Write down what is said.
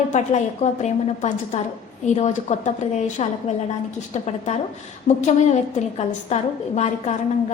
పట్ల ఎక్కువ ప్రేమను పంచుతారు. ఈరోజు కొత్త ప్రదేశాలకు వెళ్ళడానికి ఇష్టపడతారు. ముఖ్యమైన వ్యక్తుల్ని కలుస్తారు. వారి కారణంగా.